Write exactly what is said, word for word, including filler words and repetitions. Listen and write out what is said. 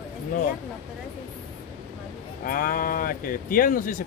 Es No. tierno, pero ese es maduro. Ah, que tierno sí se